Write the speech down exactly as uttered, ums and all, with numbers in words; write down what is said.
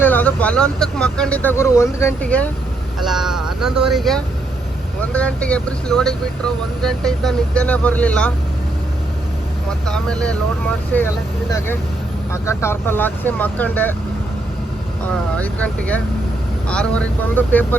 ಅದು ಬಲವಂತಕ್ಕೆ ಮಕ್ಕಂಡಿದ್ದ ಗುರು. ಒಂದು ಗಂಟೆಗೆ ಅಲ್ಲ, ಹನ್ನೊಂದುವರೆಗೆ. ಒಂದು ಗಂಟೆಗೆ ಎಬ್ರಿಸಿ ಲೋಡಿಗೆ ಬಿಟ್ಟರು. ಒಂದು ಗಂಟೆ ಇದ್ದ ನಿದ್ದೆನೇ ಬರಲಿಲ್ಲ. ಮತ್ತು ಆಮೇಲೆ ಲೋಡ್ ಮಾಡಿಸಿ ಎಲ್ಲ ಕ್ಲೀನಾಗಿ ಹಗ್ಗ ಟಾರ್ಪಲ್ ಹಾಕ್ಸಿ ಮಕ್ಕಂಡೆ. ಐದು ಗಂಟೆಗೆ, ಆರೂವರೆಗೆ ಬಂದು ಪೇಪರ್.